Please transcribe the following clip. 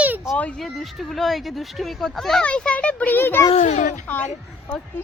ওই যে দুষ্টুগুলো, এই যে দুষ্টুমি করছে। ওই সাইডে ব্রিজ আছে। আর ও কি।